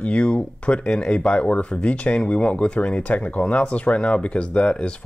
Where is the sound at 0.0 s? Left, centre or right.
Left.